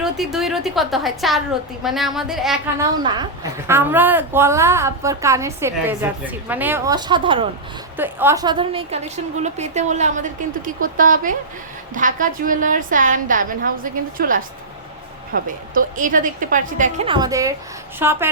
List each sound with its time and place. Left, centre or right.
0.0 s a woman's voice: centre
3.0 s speech: centre
7.9 s a woman's voice: centre